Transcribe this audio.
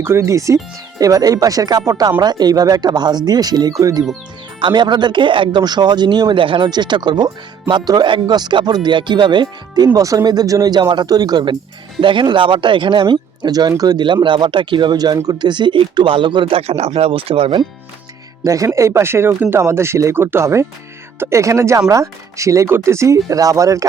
করে দিয়েছি। এবার এই পাশের কাপড়টা আমরা এইভাবে একটা ভাঁজ দিয়ে সেলাই করে দিব। আমি আপনাদেরকে একদম সহজ নিয়মে দেখানোর চেষ্টা করব মাত্র এক গজ কাপড় দিয়ে কিভাবে 3 বছর মেয়েদের জন্য এই জামাটা তৈরি করবেন। দেখেন রাবারটা এখানে আমি জয়েন করে দিলাম। রাবারটা কিভাবে জয়েন করতেছি একটু ভালো করে দেখান, আপনারা বুঝতে পারবেন। দেখেন এই পাশেরও কিন্তু আমাদের সেলাই করতে হবে। তো এখানে যে আমরা সেলাই করতেছি রাবারের।